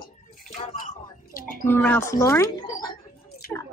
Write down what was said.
Ralph Lauren.